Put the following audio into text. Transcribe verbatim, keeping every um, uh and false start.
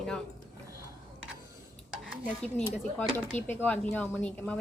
พี่น้อง เดี๋ยวคลิปนี้ก็สิขอจบคลิปไปก่อนพี่น้องมื้อนี้ก็มา